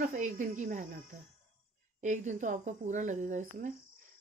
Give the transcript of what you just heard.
सिर्फ एक दिन की मेहनत है, एक दिन तो आपका पूरा लगेगा इसमें।